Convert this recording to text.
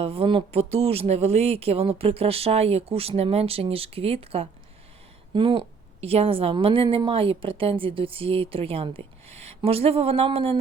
Воно потужне, велике, воно прикрашає кущ не менше, ніж квітка. Ну, я не знаю, в мене немає претензій до цієї троянди. Можливо, вона в мене.